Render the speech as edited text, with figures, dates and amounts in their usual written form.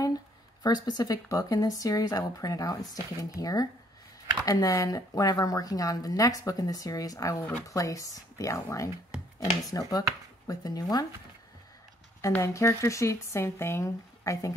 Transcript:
For a specific book in this series, I will print it out and stick it in here. And then whenever I'm working on the next book in the series, I will replace the outline in this notebook with the new one. And then character sheets, same thing. I think